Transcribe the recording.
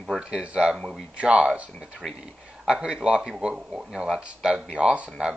Convert his movie Jaws into 3D. I believe a lot of people go, you know, that would be awesome. That